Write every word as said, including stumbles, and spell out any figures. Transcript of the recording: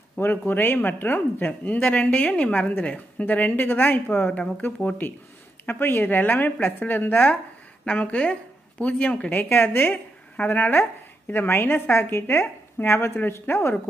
ஒரு குறை மற்றும் இந்த ரெண்டையும் நீ மறந்துடு. இந்த ரெண்டுக்கு தான் இப்போ நமக்கு போட்டி. அப்போ இது எல்லாமே ப்ளஸில் இருந்தால் நமக்கு பூஜ்ஜியம் கிடைக்காது. அதனால் இதை மைனஸ் ஆக்கிட்டு ஞாபகத்தில் வச்சுட்டா ஒரு.